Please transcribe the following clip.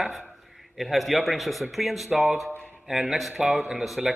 It has the operating system pre-installed and Nextcloud and the select